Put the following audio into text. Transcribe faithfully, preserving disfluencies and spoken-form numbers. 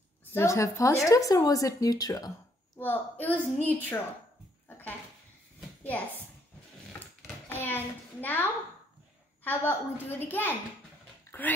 So Did it have positives or was it neutral? Well, it was neutral. Okay. Yes. And now, how about we do it again? Great.